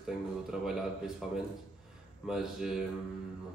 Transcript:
Tenho trabalhado principalmente, mas.